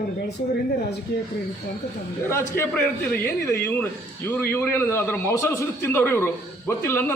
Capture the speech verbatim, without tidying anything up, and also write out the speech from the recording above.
ಬೆಳೆಸೋದ್ರಿಂದ ರಾಜಕೀಯ ಪ್ರೇರಿತ ಅಂತ ತಮ್ಮ ರಾಜಕೀಯ ಪ್ರೇರಿತ ಇದೆ. ಏನಿದೆ? ಇವರು ಇವರು ಇವ್ರೇನು ಅದರ ಮಾಂಸ ಸುದ್ದಿ ತಿಂದವ್ರು ಇವರು, ಗೊತ್ತಿಲ್ಲ.